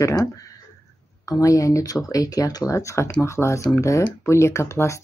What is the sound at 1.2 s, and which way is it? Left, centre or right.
Speech, left.